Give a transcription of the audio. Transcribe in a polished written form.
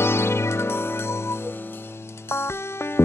(no speech)